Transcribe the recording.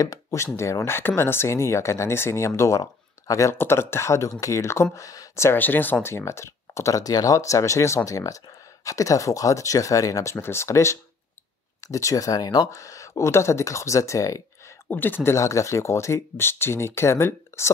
واش نديرو؟ نحكم أنا صينية، كانت عندي صينية مدورة هكذا، القطر تاعها دوك نكيل لكم 29 سنتيمتر، القطر ديالها 29 سنتيمتر. حطيتها فوقها، درت شوية فرينه باش ما تلصقليش، درت شوية فرينه وضعت هذيك الخبزة تاعي وبديت نديرلها هكذا في les côtés باش تجيني كامل.